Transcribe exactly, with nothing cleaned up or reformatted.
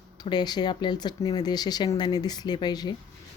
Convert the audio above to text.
थोडे असे आपल्याला चटणीमध्ये असे शेंगदाणे दिसले पाहिजे.